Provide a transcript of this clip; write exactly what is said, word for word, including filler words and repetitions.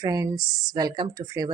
Friends, welcome to Flavour.